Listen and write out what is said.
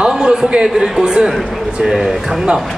다음으로 소개해드릴 곳은 이제 강남.